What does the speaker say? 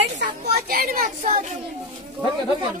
ଧରିକେ, ଧରିକେ।